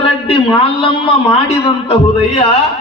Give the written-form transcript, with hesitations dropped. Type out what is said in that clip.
ರೆಡ್ಡಿ ಮಾಲ್ಲಮ್ಮ ಮಾಡಿದಂತ ಹೃದಯ.